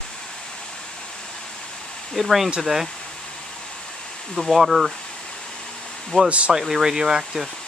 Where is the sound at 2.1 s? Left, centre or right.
Centre.